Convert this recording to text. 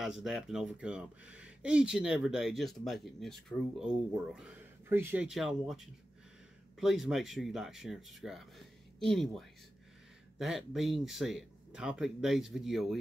Adapt, and overcome each and every day just to make it in this cruel old world. Appreciate y'all watching. Please make sure you like, share, and subscribe. Anyways, that being said, topic of today's video